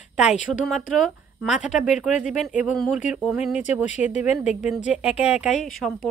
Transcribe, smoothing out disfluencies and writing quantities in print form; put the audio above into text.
তাই শুধুমাত্র মাথাটা বের করে দিবেন এবং মুরগির ওমের নিচে বসিয়ে দিবেন, দেখবেন যে একা একাই সম্পূর্ণ।